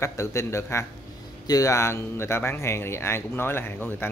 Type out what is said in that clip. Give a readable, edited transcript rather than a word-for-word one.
Cách tự tin được ha. Chứ người ta bán hàng thì ai cũng nói là hàng của người ta.